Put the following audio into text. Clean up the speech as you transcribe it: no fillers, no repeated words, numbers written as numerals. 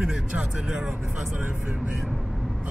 In a chat earlier on before I started filming.